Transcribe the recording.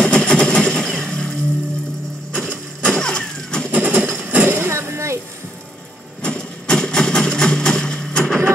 I have a knife.